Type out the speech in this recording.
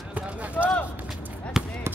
That's